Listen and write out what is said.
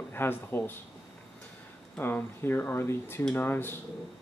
It has the holes. Here are the two knives.